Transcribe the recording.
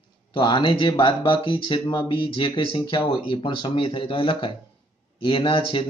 તો આને જે બાદબાકી છેદમાં બી જે કઈ સંખ્યા હોય એ પણ સમય થાય. તો અહીં લખાય એના છેદ.